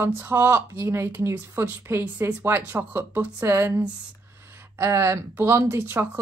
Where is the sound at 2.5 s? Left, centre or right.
Right.